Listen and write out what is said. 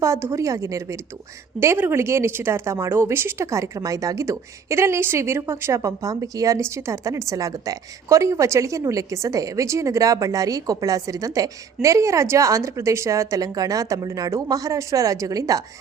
ಅದ್ದೂರಿಯಾಗಿ ನೆರವೇರಿತು. ದೇವರುಗಳಿಗೆ ನಿಶ್ಚಿತಾರ್ಥ ಮಾಡುವ ವಿಶಿಷ್ಟ ಕಾರ್ಯಕ್ರಮ ಇದಾಗಿದ್ದು, ಇದರಲ್ಲಿ ಶ್ರೀ ವಿರೂಪಾಕ್ಷ ಪಂಪಾಂಬಿಕೆಯ ನಿಶ್ಚಿತಾರ್ಥ ನಡೆಸಲಾಗುತ್ತೆ. ಕೊರೆಯುವ ಚಳಿಯನ್ನು ಲೆಕ್ಕಿಸದೆ ವಿಜಯನಗರ, ಬಳ್ಳಾರಿ, ಕೊಪ್ಪಳ ಸೇರಿದಂತೆ ನೆರೆಯ ರಾಜ್ಯ ಆಂಧ್ರಪ್ರದೇಶ, ತೆಲಂಗಾಣ, ತಮಿಳುನಾಡು, ಮಹಾರಾಷ್ಟ್ರ ರಾಜ್ಯಗಳಿಂದ.